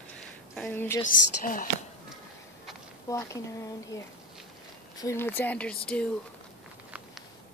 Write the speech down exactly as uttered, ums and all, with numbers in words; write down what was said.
I'm just uh, walking around here, doing what Xanders do.